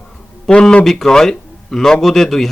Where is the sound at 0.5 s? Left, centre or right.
Left.